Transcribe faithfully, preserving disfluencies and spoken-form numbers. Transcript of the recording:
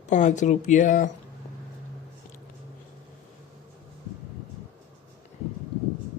પાંચ રૂપિયા.